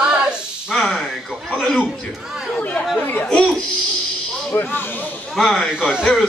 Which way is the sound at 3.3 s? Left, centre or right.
Centre.